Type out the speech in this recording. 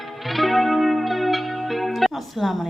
அஸ்ஸலாமு.